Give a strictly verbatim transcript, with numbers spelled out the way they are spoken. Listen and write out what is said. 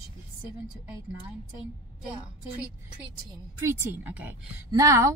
Seven to eight, nine, ten, ten, ten. Yeah, pre preteen. Preteen, okay. Now.